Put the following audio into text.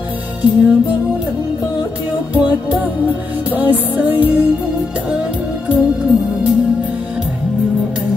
行无两步就跋倒，目屎又等孤孤。哎哟哎。